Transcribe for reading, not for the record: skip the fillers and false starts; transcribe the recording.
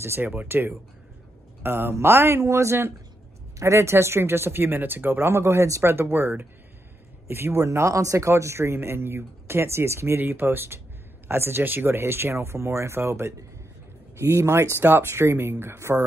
Disabled too. Mine wasn't. I did a test stream just a few minutes ago, but I'm gonna go ahead and spread the word. If you were not on Psychologists' stream and you can't see his community post, I suggest you go to his channel for more info, but he might stop streaming for